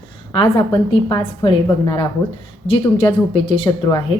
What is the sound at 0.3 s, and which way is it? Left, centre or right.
A woman's voice, centre.